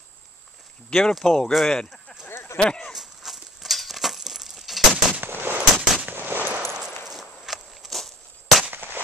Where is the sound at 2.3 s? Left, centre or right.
Left.